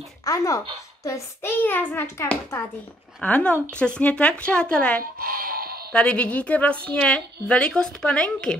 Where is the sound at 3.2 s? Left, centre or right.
Left.